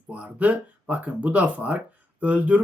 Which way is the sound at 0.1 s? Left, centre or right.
Right.